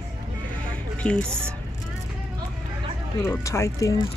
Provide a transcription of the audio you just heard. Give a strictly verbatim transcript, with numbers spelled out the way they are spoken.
Piece. Little tie thing.